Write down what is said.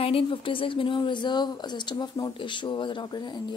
1956 minimum reserve system of note issue was adopted in India.